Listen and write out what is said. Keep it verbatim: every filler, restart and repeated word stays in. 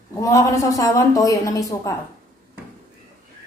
Gumawa ko ng sausawan, toyo na may suka. Oh.